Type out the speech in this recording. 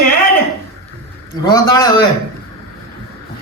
હેડ. રોતાણે હવે.